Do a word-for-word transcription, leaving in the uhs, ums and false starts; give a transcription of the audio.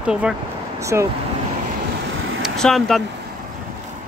Over. So, so I'm done.